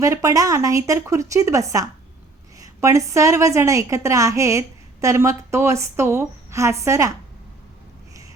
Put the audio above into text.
पडा नाहीतर खुर्चीत बसा, पण सर्वजण एकत्र आहेत तर मग तो असतो हासरा.